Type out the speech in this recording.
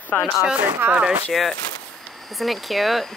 Fun, awkward photo shoot. Isn't it cute?